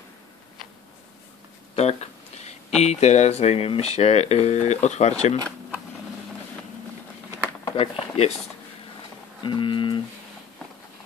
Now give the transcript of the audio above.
Tak. I teraz zajmiemy się otwarciem. Tak jest.